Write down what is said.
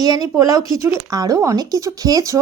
বিরিয়ানি, পোলাও, খিচুড়ি আরও অনেক কিছু খেয়েছো।